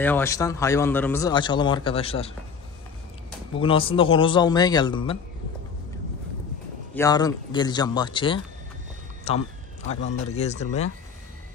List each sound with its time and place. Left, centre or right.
0.0 s a man's voice: centre
3.5 s a man's voice: centre
7.0 s a man's voice: centre